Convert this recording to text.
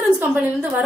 Insurance கம்பெனில இருந்து வர.